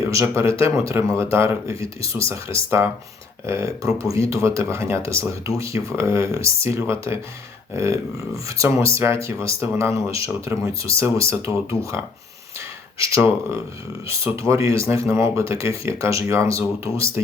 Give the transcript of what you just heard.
Вже перед тим отримали дар від Ісуса Христа проповідувати, виганяти злих духів, зцілювати. В цьому святі властиво наново ще отримують цю силу Святого Духа, що сотворює з них немовби таких, як каже Йоанн Золотоустий,